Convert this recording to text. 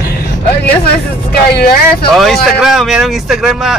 Ay, subscribers. Oh, Instagram. Yan ang Instagram.